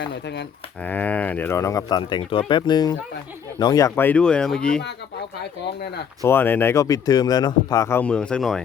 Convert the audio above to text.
หน่อยถ้างั้น เดี๋ยวรอน้องกัปตันแต่งตัวแป๊บนึง น้องอยากไปด้วยนะเมื่อกี้ มากระเป๋าขายของนั่นน่ะ เพราะว่าไหนๆก็ปิดเทอมแล้วเนาะพาเข้าเมืองสักหน่อย